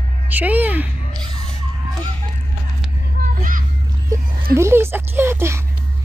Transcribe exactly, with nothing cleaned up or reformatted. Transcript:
Shreya. Bilis, akyat.